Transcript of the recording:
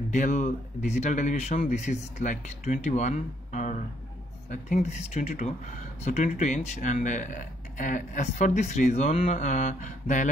Dell digital television. This is like 21, or I think this is 22, so 22 inch. And as for this reason, the